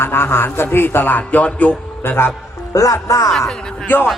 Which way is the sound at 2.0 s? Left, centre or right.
Left.